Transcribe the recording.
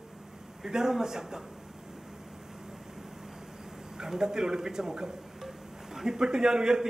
ഇടറുന്ന ശബ്ദം. കണ്ടത്തിൽ ഒളിപ്പിച്ച മുഖം പണിപ്പെട്ട് ഞാൻ ഉയർത്തി.